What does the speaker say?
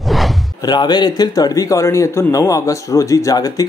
रावेर येथील तडवी कॉलनी येथून 9 ऑगस्ट रोजी जागतिक